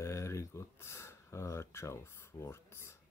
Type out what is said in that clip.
Very good Charles Worth.